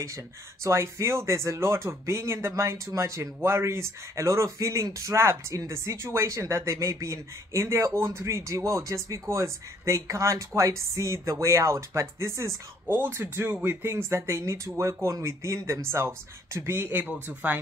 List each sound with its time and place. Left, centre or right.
0.7 s speech: right
12.8 s speech: right